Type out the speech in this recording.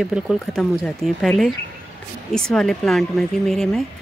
बिल्कुल ख़त्म हो जाती हैं। पहले इस वाले प्लांट में भी मेरे में।